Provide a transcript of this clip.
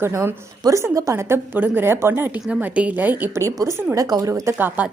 புருஷங்க பணத்தை பிடுங்குற பொண்டாட்டிங்க மத்தியில் இப்படி புருஷனோட கௌரவத்தை காப்பாற்ற.